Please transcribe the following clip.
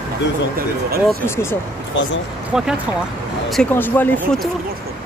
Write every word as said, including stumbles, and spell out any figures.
Deux ans peut-être. Oh, plus que ça. Trois ans. trois quatre ans, hein. Parce que quand je vois les photos.